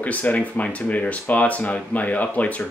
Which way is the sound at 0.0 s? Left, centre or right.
Left.